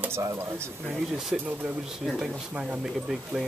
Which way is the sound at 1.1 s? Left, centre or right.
Centre.